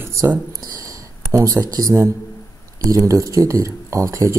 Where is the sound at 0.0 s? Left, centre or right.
Right.